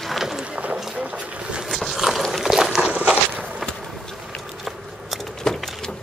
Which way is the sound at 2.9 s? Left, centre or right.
Right.